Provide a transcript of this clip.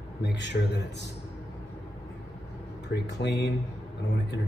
Make sure that it's pretty clean. I don't want to